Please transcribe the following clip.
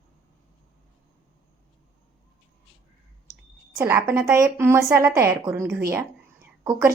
चला आपण आता एक मसाला तयार करून घेऊया. कुकर.